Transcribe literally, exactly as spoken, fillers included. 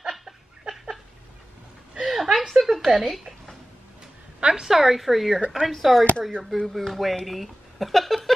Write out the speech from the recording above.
I'm sympathetic. I'm sorry for your I'm sorry for your boo-boo, Wadey.